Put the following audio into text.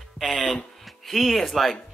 And he is like